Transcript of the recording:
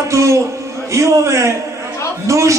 Имаме нужда.